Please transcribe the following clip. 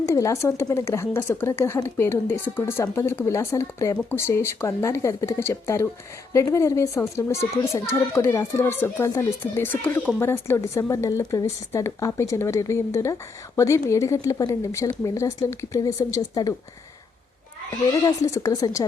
విలాసవంతమైన గ్రహంగా శుక్రగ్రహానికి పేరుంది. శుక్రుడు సంపదలకు, విలాసాలకు, ప్రేమకు, శ్రేయస్సుకు, అందానికి అధిపతిగా చెప్తారు. 2025 సంవత్సరంలో శుక్రుడు సంచారం కొన్ని రాశుల వారి శుభ ఫలితాలు ఇస్తుంది. శుక్రుడు కుంభరాశిలో డిసెంబర్ నెలలో ప్రవేశిస్తాడు. ఆపై జనవరి 28న ఉదయం 7:12 మీనరాశిలోనికి ప్రవేశం చేస్తాడు. మీనరాశిలో శుక్ర సంచారం.